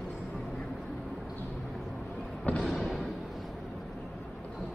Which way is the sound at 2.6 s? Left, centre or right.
Centre.